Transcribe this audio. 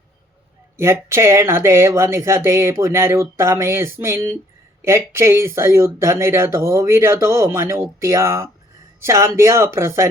യക്ഷേണ ദേവ നിഹതേ പുനരുത്തമേസ്മിൻ യക്ഷൈ സയുദ്ധനിരതോ വിരതോ മനൂക്ത്യാ ശാന്ത്യാ.